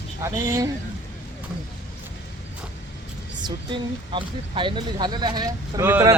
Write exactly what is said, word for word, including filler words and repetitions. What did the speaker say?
आणि शूटिंग आमची फायनली झालेली आहे. तर मित्रांनो.